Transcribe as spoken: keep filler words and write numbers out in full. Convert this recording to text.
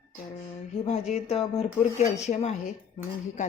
तर ही भाजीत भरपूर कॅल्शियम आहे, म्हणून ही.